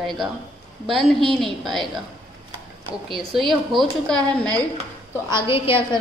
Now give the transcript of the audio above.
पाएगा, बन ही नहीं पाएगा। ओके, सो ये हो चुका है मेल्ट। तो आगे क्या करना।